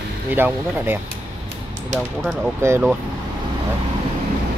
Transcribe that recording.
Ghi đông cũng rất là đẹp, ghi đông cũng rất là ok luôn. Đấy.